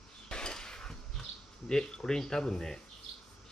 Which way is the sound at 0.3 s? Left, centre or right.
Left.